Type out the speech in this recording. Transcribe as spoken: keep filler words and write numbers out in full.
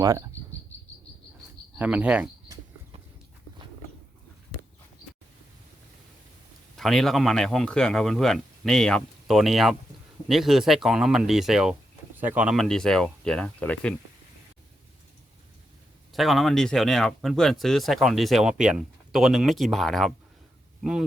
ไว้ ให้มันแห้ง คราวนี้เราก็มาในห้องเครื่องครับเพื่อนๆ นี่ครับ ตัวนี้ครับ นี่คือไส้กรองน้ำมันดีเซล ไส้กรองน้ำมันดีเซล เดี๋ยวนะ เกิดอะไรขึ้น ไส้กรองน้ำมันดีเซลเนี่ยครับ เพื่อนๆซื้อไส้กรองดีเซลมาเปลี่ยน ตัวหนึ่งไม่กี่บาทนะครับ